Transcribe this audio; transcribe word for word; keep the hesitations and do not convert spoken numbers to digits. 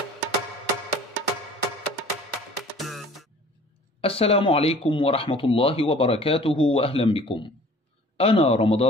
السلام عليكم ورحمة الله وبركاته، وأهلا بكم. أنا رمضان.